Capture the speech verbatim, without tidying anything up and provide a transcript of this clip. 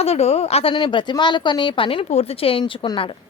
అతనిని బ్రతిమాలుకొని పనిని పూర్తి చేయించుకున్నాడు.